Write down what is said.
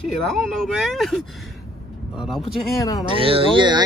Shit, I don't know, man. Don't put your hand on. Hell yeah, I